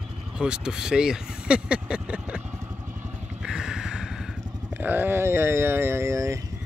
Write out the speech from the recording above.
Rosto feio. Ai, ai, ai, ai, ai.